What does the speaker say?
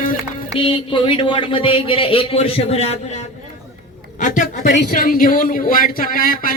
Covid वॉर्डमध्ये गेल्या एक वर्षभरात अथक परिश्रम घेऊन वॉर्डचा कायापालट.